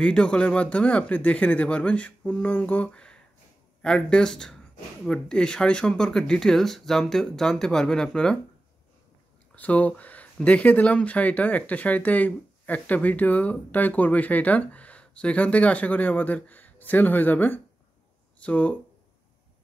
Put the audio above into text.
Video কলের মাধ্যমে আপনি দেখে নিতে পারবেন। পূর্ণাঙ্গ অ্যাড্রেস, এই শাড়ি সম্পর্কে ডিটেলস জানতে পারবেন আপনারা। সো দেখিয়ে দিলাম শাড়িটা, একটা শাড়িতে একটা ভিডিওটাই করবে শাড়িটার। সো এখান থেকে আশা করি আমাদের সেল হয়ে যাবে। সো।